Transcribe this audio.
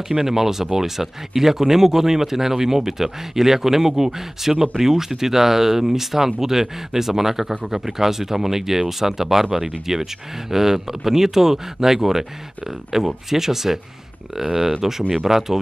I mene malo zaboli sad. Ili ako ne mogu odmah imati najnoviji mobitel, ili ako ne mogu si odmah priuštiti da mi stan bude, ne znam, onakav kako ga prikazuju tamo negdje u Santa Barbari ili gdje već. Pa nije to najgore. Evo, sjećam se, došao mi je brat ovdje.